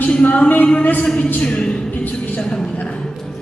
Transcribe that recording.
마음의 눈에서 빛을 비추기 시작합니다.